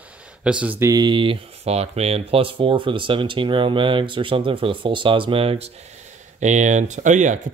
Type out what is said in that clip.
This is the, fuck man, +4 for the 17 round mags or something for the full size mags. And, oh yeah,